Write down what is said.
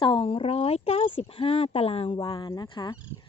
295 ตารางวานะคะ